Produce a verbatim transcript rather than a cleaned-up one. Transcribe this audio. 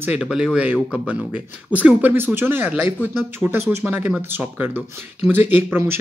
से double A ओ या ए ओ कब बनोगे। उसके ऊपर भी सोचो ना यार, लाइफ को इतना छोटा सोच बना के मत स्टॉप कर दो कि मुझे एक प्रमोशन।